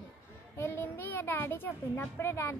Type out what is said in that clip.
వెళ్ళింది. ఇక డాడీ చెప్పింది. అప్పుడే డాడీ.